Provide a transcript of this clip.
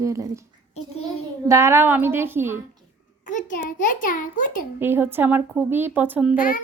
Jewellery. দাঁড়াও, আমি দেখি। এই হচ্ছে আমার খুবই পছন্দের।